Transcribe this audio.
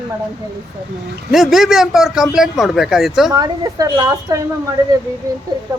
ಮಾಡೋಣ ಹೇಳಿ ಸರ್ ನಾವು? ನೀವು BBMP ಅವ್ರು ಕಂಪ್ಲೇಂಟ್ ಮಾಡಬೇಕಾಗಿತ್ತು. ಮಾಡಿದೆ sir, last time ಮಾಡಿದೆ BBMP.